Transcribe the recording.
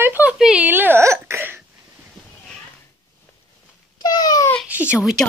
Poppy, look. Yeah, she's so adorable.